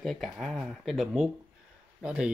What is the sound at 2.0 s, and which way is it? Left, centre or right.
Speech, centre.